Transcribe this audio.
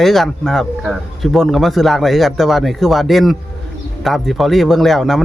คือกันนะครับ ครับ ชุดบนก็มาซื้อล่างได้คือกัน แต่ว่านี่คือว่าเด่นตามที่พอลี่เบิ่งแล้วนะ